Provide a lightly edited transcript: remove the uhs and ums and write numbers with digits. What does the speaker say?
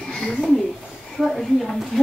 Je dis, mais choisir un